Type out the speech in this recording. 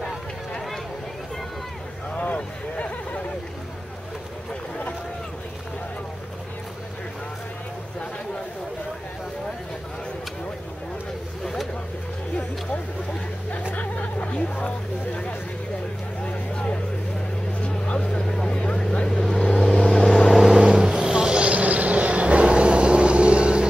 Oh, yeah. Exactly what I told him. Yeah, he called me. He called me and I said, I was trying to call him.